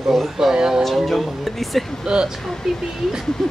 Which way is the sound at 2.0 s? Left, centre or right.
Right.